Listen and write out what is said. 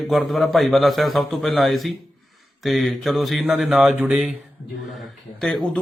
گردوارہ بھائی بالا صاحب سب توں پہلاں آئے سی تے چلو اسیں ایہناں دے نال جڑے تے اودوں۔